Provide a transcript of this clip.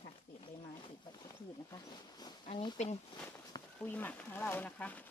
ค่ะเศษใบไม้เศษใบพืชนะคะ อันนี้เป็น ปุ๋ยหมักของเรานะคะ